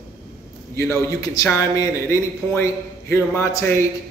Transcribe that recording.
You know, you can chime in at any point, hear my take.